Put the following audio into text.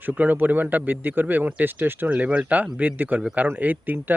শুক্রাণু পরিমাণটা বৃদ্ধি করবে এবং টেস্টোস্টেরন লেভেলটা বৃদ্ধি করবে। কারণ এই তিনটা